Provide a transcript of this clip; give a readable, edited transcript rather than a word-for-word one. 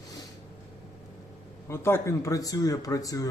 Отак він працює, працює.